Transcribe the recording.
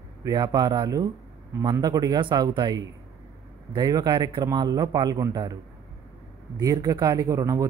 వ్యాపారాలు మందకొడిగా సాగుతాయి. దైవ కార్యక్రమాల్లో పాల్గొంటారు. దీర్ఘకాలిక రుణ.